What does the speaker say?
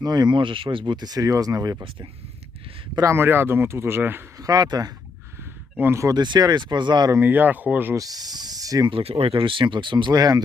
Ну і може щось бути серйозне випасти. Прямо рядом тут уже хата. Вон ходить Серий з квазаром, і я ходжу з сімплексом, ой, кажу, з сімплексом, з легендою.